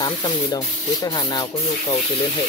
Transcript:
800.000 đồng. Quý khách hàng nào có nhu cầu thì liên hệ.